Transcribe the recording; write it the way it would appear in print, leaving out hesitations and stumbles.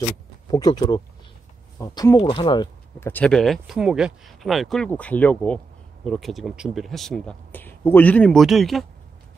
좀 본격적으로 품목으로 하나를, 그러니까 재배 품목에 하나를 끌고 가려고 이렇게 지금 준비를 했습니다. 이거 이름이 뭐죠, 이게?